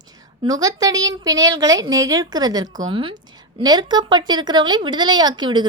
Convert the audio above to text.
நுகத்தடியின் பிணையல்களை நெகிழ்க்கிறதற்கும் நெருக்கப்பட்டிருக்கிறவர்களை விடுதலையாக்கி விடுகிறதற்கும்.